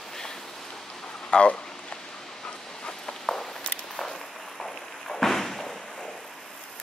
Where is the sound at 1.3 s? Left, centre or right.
Left.